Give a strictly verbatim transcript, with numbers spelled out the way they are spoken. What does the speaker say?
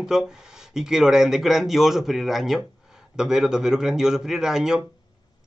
Il che lo rende grandioso per il ragno, davvero davvero grandioso per il ragno.